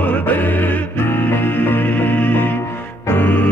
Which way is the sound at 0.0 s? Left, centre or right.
Left.